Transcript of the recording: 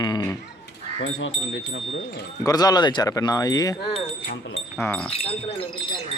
పోయిన సంవత్సరం తెచ్చినప్పుడు గురజాల్లో తెచ్చారా పిన్న అవి? సంతలో. సంతలో.